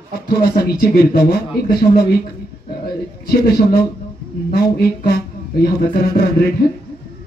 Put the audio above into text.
अब थोड़ा सा नीचे गिरता हुआ 1.1 6.91 का यहाँ पर current run rate है।